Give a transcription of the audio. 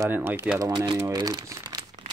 I didn't like the other one anyways.